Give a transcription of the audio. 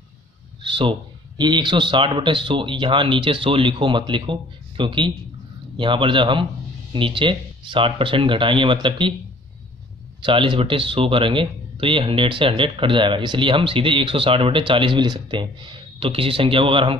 100। ये 160/100, यहाँ नीचे 100 लिखो मत लिखो, क्योंकि यहाँ पर जब हम नीचे 60% घटाएंगे मतलब कि 40/100 करेंगे तो ये 100 से 100 कट जाएगा, इसलिए हम सीधे 160/40 भी लिख सकते हैं। तो किसी संख्या को अगर हम